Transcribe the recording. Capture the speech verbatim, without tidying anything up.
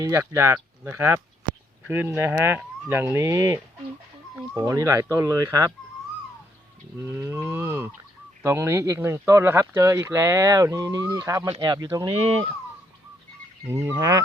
มีหยักๆนะครับ ขึ้นนะฮะ อย่างนี้ โหนี่หลายต้นเลยครับ อืม ตรงนี้อีกหนึ่งต้นแล้วครับ เจออีกแล้ว นี่นี่นี่ครับ มันแอบอยู่ตรงนี้ นี่ฮะ